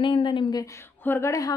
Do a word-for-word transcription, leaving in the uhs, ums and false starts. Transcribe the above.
ಮನೆಯಿಂದ ನಿಮಗೆ ಹೊರಗಡೆ.